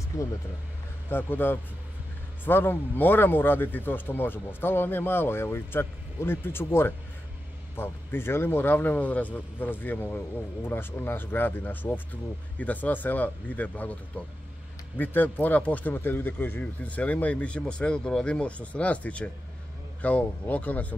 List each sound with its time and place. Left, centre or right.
0.1 s speech: left
1.1 s speech: left
15.0 s speech: left